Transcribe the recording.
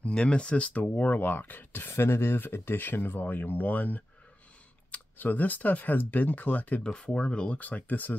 Nemesis the Warlock, Definitive Edition Volume 1. So this stuff has been collected before, but it looks like this is